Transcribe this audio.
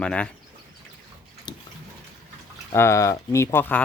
นะ มีพ่อค้า